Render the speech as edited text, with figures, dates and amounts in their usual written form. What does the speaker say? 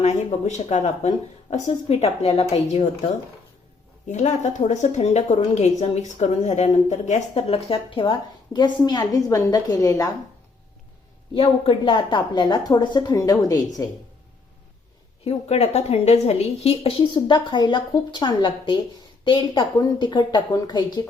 आहे, बघू शकाल आपण. असंच पीठ आपल्याला पाहिजे होतं. ह्याला आता थोडंसं थंड करून घ्यायचं. मिक्स करून झाल्यानंतर गॅस तर लक्षात ठेवा, गॅस मी आधीच बंद केलेला. या उकडला आता आपल्याला थोडंसं थंड होऊ द्यायचं आहे. ही उकड आता थंड झाली. ही अशी सुद्धा खायला खूप छान लागते. तेल टाकून, तिखट टाकून खायची.